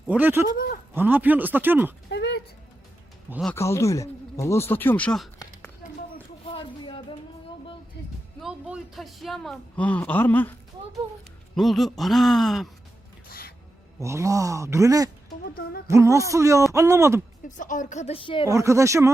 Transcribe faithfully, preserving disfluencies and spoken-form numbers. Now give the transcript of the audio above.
Oraya tut. Ha, ne yapıyorsun? Islatıyor mu? Evet. Vallahi kaldı öyle. Vallahi ıslatıyormuş ha. Ya baba çok ağır bu ya. Ben bunu yol boyu, yol boyu taşıyamam. Ha, ağır mı? Baba. Ne oldu? Anam. Vallahi dur hele. Baba dana Bu nasıl ya? Anlamadım. Yoksa arkadaşı herhalde. Arkadaşı mı?